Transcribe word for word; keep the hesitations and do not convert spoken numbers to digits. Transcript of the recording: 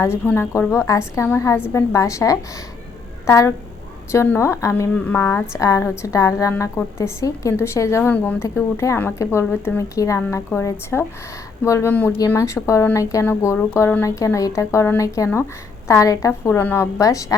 মাছ ভুনা করব। আজকে আমার হাজব্যান্ড বাসায়, তার জন্য আমি মাছ আর হচ্ছে ডাল রান্না করতেছি। কিন্তু সে যখন ঘুম থেকে উঠে আমাকে বলবে তুমি কি রান্না করেছো, বলবে মুরগির মাংস করো না কেন, গরু করো না কেন, এটা করো না কেন। তার এটা পুরনো অভ্যাস।